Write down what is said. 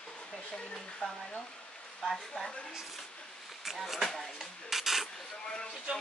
Especially made pang ano, pasta. Yan tayo.